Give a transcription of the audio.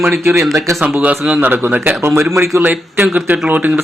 മണിക്കൂർ എന്തൊക്കെ സംഭവവികാസങ്ങൾ നടക്കുന്നൊക്കെ. അപ്പം ഒരു മണിക്കൂറിൽ ഏറ്റവും കൃത്യമായിട്ടുള്ള വോട്ടിംഗ്.